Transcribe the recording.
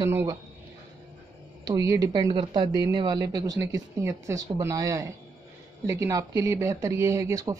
होगा। तो ये डिपेंड करता है देने वाले पे कि उसने किस नीयत से इसको बनाया है। लेकिन आपके लिए बेहतर ये है कि इसको।